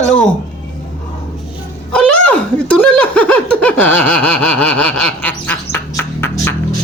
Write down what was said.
Oh. Ala, ito na lahat.